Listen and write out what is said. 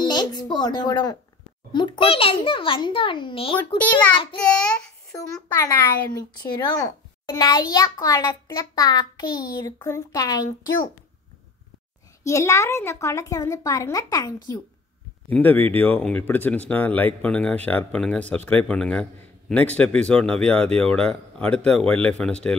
Lex போடும். முட்டையிலேருந்து வந்தோடனே குட்டி வாத்து ஸ்விம் பண்ண ஆரம்பிச்சிரும். நிறைய குளத்துல பார்க்க இருக்கும். Thank you. எல்லாரும் இந்த குளத்துல வந்து பாருங்க. Thank you. இந்த வீடியோ உங்களுக்கு பிடிச்சிருந்துச்சுன்னா லைக் பண்ணுங்கள், ஷேர் பண்ணுங்கள், சப்ஸ்கிரைப் பண்ணுங்கள். நெக்ஸ்ட் எபிசோட் நவ்யா ஆதியாவோட அடுத்த wild life Wednesday.